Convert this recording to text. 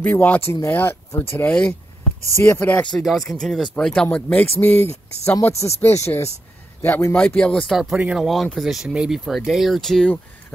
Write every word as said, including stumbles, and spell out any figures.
Be watching that for today. See if it actually does continue this breakdown. What makes me somewhat suspicious that we might be able to start putting in a long position maybe for a day or two.